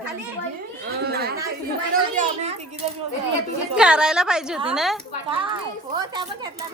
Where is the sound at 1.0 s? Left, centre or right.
Right.